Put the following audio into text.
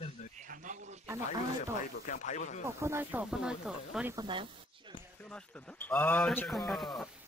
바이브 사세요, 바이브. 그냥 바이브 사세요. この人、ロリコンだよ。 퇴근하셨단다? 아, 로리콘, 제가.